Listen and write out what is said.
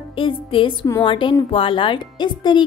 Is this modern wall art. इस तरीके।